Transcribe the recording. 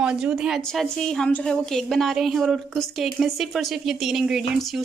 मौजूद हैं। अच्छा जी, हम जो है वो केक बना रहे हैं और उस केक में सिर्फ और सिर्फ ये 3 इंग्रेडिएंट्स यूज़।